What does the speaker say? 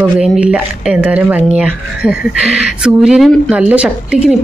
Bougainvillea എന്തോരം ഭംഗിയാ. സൂര്യനും നല്ല ശക്തിക്ക്.